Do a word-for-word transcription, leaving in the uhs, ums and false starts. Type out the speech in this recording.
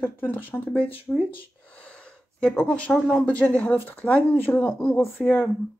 twintig centimeter, zoiets. Je hebt ook nog zoutlampen, die zijn de helft kleiner. Die zullen dan ongeveer